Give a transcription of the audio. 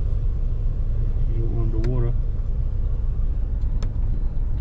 You underwater.